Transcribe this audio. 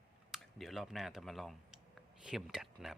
เดี๋ยวรอบหน้าจะมาลองเข้มจัดนะครับ